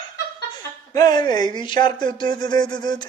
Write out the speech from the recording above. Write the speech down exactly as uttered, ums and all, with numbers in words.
Baby shark. Tu, tu, tu, tu, tu, tu.